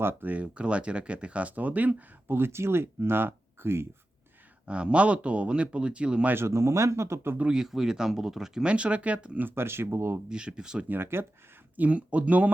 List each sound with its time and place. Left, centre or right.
0.0 s speech: right
0.3 s speech: right
2.2 s speech: right
4.6 s speech: right
6.3 s speech: right
7.5 s speech: centre
8.6 s speech: right
9.4 s speech: right
10.2 s speech: centre
10.8 s speech: right
11.8 s speech: right